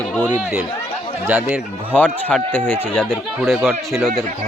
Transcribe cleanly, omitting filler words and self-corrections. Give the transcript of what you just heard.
গরিবদের, যাদের ঘর ছাড়তে হয়েছে, যাদের কুঁড়ে ঘর ছিল ওদের ঘর।